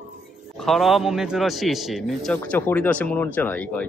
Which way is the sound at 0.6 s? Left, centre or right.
Centre.